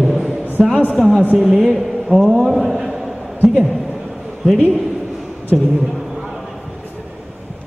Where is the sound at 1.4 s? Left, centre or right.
Centre.